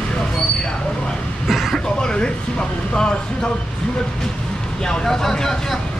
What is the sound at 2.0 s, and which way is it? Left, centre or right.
Speech, centre.